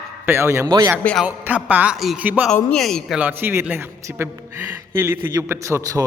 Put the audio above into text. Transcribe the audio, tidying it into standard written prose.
ไปเอาหยัง บ่อยากไปเอา ถ้าปะอีกสิบ่เอาเมียอีกตลอดชีวิตเลยครับ สิไป อีหลีสิอยู่เป็นโสดๆ